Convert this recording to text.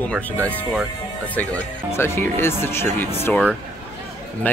Merchandise floor. Let's take a look. So here is the tribute store.